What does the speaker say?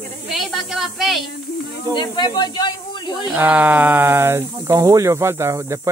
Pey, va que va Pey. Después voy yo y Julio. Ah, con Julio falta. Después.